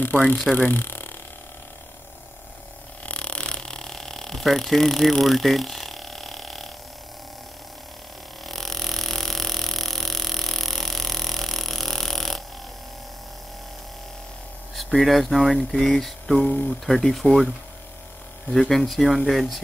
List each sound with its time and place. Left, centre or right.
0.1 s speech: left
3.1 s a sound: centre
8.5 s a sound: centre
14.8 s speech: centre
16.4 s speech: left
16.8 s speech: centre
18.5 s speech: centre